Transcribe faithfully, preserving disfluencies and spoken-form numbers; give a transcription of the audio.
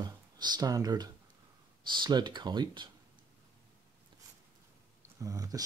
Standard sled kite. Uh, this